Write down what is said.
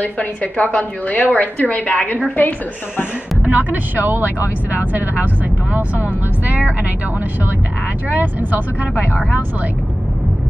Really funny TikTok on Julia where I threw my bag in her face. It was so funny. I'm not gonna show like obviously the outside of the house because I don't know if someone lives there and I don't want to show like the address, and it's also kind of by our house, so like.